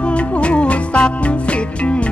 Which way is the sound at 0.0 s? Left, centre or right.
Left.